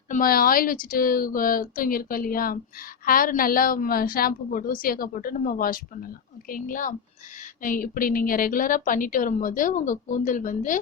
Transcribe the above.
நம்ம ஆயில் வச்சுட்டு தூங்கியிருக்கோம் இல்லையா, ஹேர் நல்லா ஷாம்பு போட்டு சீயக்காய் போட்டு நம்ம வாஷ் பண்ணலாம். ஓகேங்களா? இப்படி நீங்கள் ரெகுலராக பண்ணிட்டு வரும்போது உங்கள் கூந்தல் வந்து.